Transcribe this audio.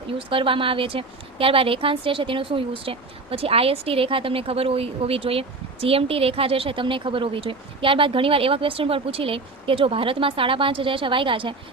Use કરવામાં આવે છે. ત્યારબાદ રેખાંશ જે છે તેનો શું યુઝ છે. પછી આઈએસટી રેખા તમને ખબર હોવી જોઈએ. જીએમટી રેખા જે છે તમને ખબર હોવી જોઈએ. ત્યારબાદ ઘણીવાર એવા ક્વેશ્ચન પર પૂછી લે કે જો ભારતમાં 5:30 જે છે વાગ્યા છે.